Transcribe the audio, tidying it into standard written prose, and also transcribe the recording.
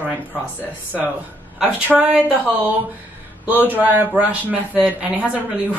Drying process. So I've tried the whole blow dryer brush method and it hasn't really